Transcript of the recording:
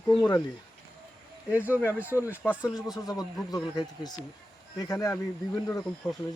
কোমর আলী। এই জমি আমি 40-45 বছর যাবৎ ভোগ দখল খাইতে পেরেছি। এখানে আমি বিভিন্ন রকম ফসল।